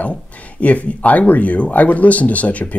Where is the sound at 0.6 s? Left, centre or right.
Left.